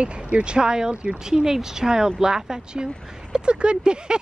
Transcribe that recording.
Your child, your teenage child laugh at you, it's a good day.